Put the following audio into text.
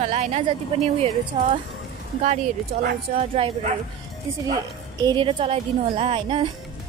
होला होइन। जति पनि उयोहरू छ, गाडीहरू चलाउँछ ड्राइभरहरू, त्यसरी हेरेर चलाइदिनु होला होइन।